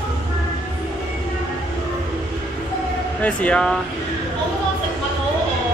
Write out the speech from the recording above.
咩事啊？好多食物好餓。